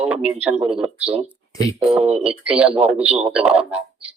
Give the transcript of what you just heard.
Mention করে দিচ্ছে। ঠিক। তো এর থেকে আর বড় কিছু হতে পারে না।